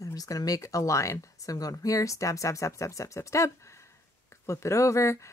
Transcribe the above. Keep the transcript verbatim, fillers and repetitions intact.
I'm just gonna make a line. So I'm going from here, stab, stab, stab, stab, stab, stab, stab, flip it over.